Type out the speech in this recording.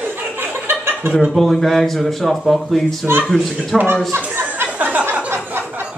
With their bowling bags or their softball cleats or their acoustic guitars.